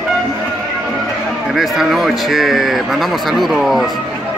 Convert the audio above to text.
En esta noche mandamos saludos.